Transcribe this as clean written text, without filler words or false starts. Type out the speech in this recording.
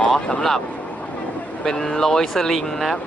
สำหรับ เป็นโรยสลิงนะครับ